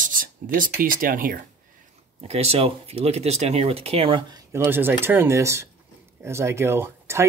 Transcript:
This piece down here. Okay, so if you look at this down here with the camera, you'll notice as I turn this, as I go tight.